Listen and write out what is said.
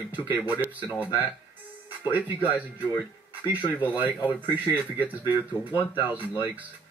2K what ifs and all that. But if you guys enjoyed, be sure to leave a like. I would appreciate it if you get this video to 1,000 likes.